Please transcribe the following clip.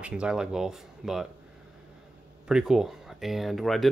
Options. I like both, but pretty cool. And what I did